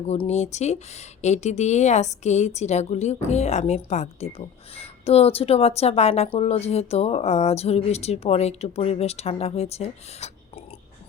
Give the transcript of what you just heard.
গুড় নিয়েছি, এটি দিয়ে আজকে এই চিড়াগুলিকে আমি পাক দেব। তো ছোটো বাচ্চা বায়না করলো, যেহেতু ঝড়ি বৃষ্টির পরে একটু পরিবেশ ঠান্ডা হয়েছে।